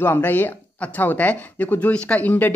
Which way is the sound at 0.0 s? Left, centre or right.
Left.